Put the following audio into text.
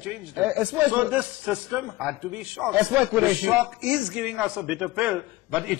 Changed it. So this system had to be shocked. The shock is giving us a bitter pill, but it